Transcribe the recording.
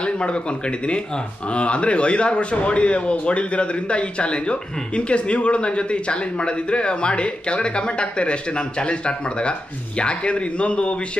ಮಾಡಬೇಕು ಅನ್ಕೊಂಡಿದ್ದೀನಿ. ಅಂದ್ರೆ 5-6 ವರ್ಷ ಓಡಿಲ್ದಿರೋದ್ರಿಂದ ಈ challenge. In case ನೀವುಗಳು ನನ್ನ ಜೊತೆ ಈ ಚಾಲೆಂಜ್ ಮಾಡೋದಿದ್ರೆ ಮಾಡಿ, ಕೆಳಗಡೆ ಕಮೆಂಟ್ ಆಗ್ತಾ ಇರಿ ಅಷ್ಟೇ ನಾನು ಚಾಲೆಂಜ್ ಸ್ಟಾರ್ಟ್ ಮಾಡಿದಾಗ. ಯಾಕೆ ಅಂದ್ರೆ ಇನ್ನೊಂದು ವಿಷಯ.